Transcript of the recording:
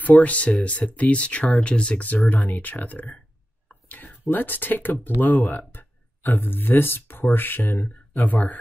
Forces that these charges exert on each other. Let's take a blow up of this portion of our